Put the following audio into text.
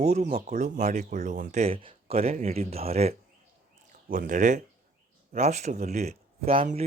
ಮೂರು ಮಕ್ಕಳು ಮಾಡಿಕೊಳ್ಳುವಂತೆ ಕರೆ ನೀಡಿದ್ದಾರೆ. ಒಂದೆಡೆ ರಾಷ್ಟ್ರದಲ್ಲಿ ಫ್ಯಾಮಿಲಿ.